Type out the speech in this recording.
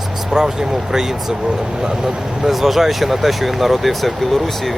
Справжнім українцем, незважаючи на те, що він народився в Білорусі.